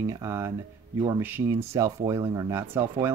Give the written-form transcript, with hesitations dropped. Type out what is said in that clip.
On your machine self-oiling or not self-oiling.